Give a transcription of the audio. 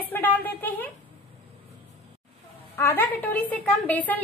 इसमें डाल देते हैं। आधा कटोरी से कम बेसन।